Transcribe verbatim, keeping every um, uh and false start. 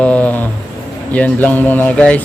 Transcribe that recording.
Uh, yan lang muna guys.